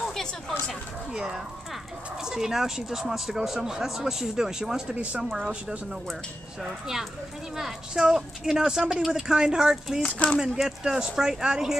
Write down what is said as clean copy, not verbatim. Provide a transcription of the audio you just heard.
Yeah. See, now she just wants to go somewhere. That's what she's doing. She wants to be somewhere else. She doesn't know where. So yeah, pretty much. So, you know, somebody with a kind heart, please come and get Sprite out of here.